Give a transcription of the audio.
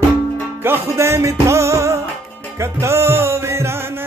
که خدای مې تا که تا.